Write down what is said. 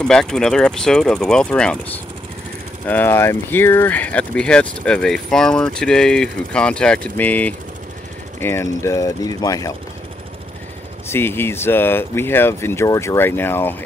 Welcome back to another episode of The Wealth Around Us. I'm here at the behest of a farmer today who contacted me and needed my help. See, we have in Georgia right now